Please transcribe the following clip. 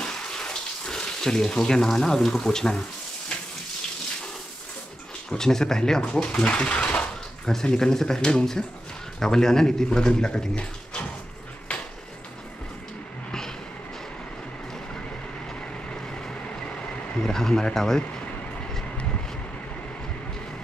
चलिए हो गया नहाना, अब इनको पोंछना है। पोंछने से पहले आपको घर से निकलने से पहले रूम से टॉवल ले आना, नहीं तो पूरा घर गीला कर देंगे। ये रहा हमारा टॉवल।